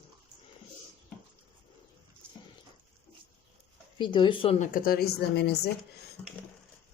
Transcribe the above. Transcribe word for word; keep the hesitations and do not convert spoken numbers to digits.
Videoyu sonuna kadar izlemenizi.